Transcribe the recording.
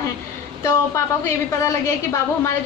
तो पापा को ये भी पता लग गया कि बाबू हमारे।